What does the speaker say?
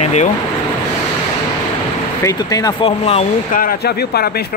Entendeu? Feito tem na Fórmula 1, cara. Já viu? Parabéns pra